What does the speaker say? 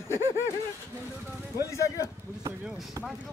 खोलिसक्यो। खोलिसक्यो।